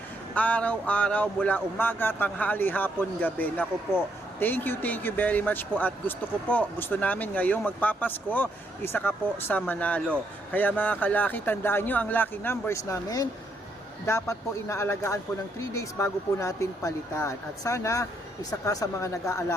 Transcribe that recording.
Araw-araw mula umaga, tanghali, hapon, gabi. Nako po, thank you, thank you very much po at gusto ko po, gusto namin ngayong magpapasko, isa ka po sa manalo. Kaya mga kalaki, tandaan nyo ang lucky numbers namin. Dapat po inaalagaan po ng 3 days bago po natin palitan. At sana, isa ka sa mga nag-aalaga.